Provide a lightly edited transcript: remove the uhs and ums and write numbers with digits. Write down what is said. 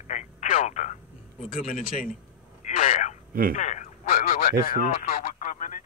And killed her. With Goodman and Cheney. Yeah. Yeah. And also with Goodman and